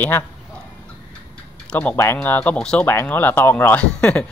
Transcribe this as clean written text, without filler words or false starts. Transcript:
Ha. Có một số bạn nói là toàn rồi.